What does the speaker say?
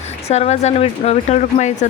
सर्वजण विठ्ठल रुक्माईचं.